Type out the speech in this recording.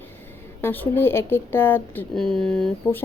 আসলে এক একটা পোশাক।